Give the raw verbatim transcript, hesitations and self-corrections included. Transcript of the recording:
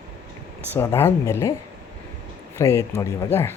So ಅದಾದಮೇಲೆ fry ಆಯ್ತು ನೋಡಿ ಇವಾಗ.